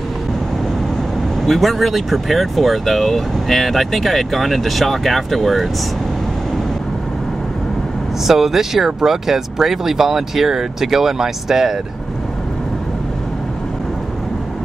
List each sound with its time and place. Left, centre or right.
1.4 s speech: centre
8.3 s speech: centre